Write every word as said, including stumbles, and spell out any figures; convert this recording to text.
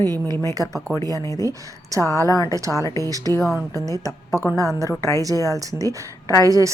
ఈ meal maker pakodi అనేది చాలా అంటే చాలా టేస్టీగా ఉంటుంది. తప్పకుండా అందరూ ట్రై చేయాల్సింది. ట్రై చేసి.